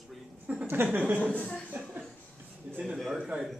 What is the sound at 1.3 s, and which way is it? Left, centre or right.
Speech, left.